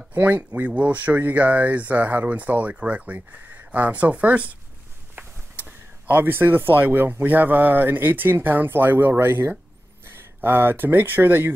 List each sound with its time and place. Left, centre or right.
0.1 s speech: right